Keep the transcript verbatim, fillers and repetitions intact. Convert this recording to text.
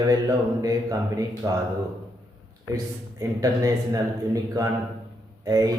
లెవెల్లో ఉండే కంపెనీ కాదు. It's international unicorn. A I.